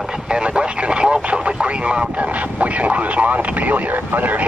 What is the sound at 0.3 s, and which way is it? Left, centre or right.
Speech, centre.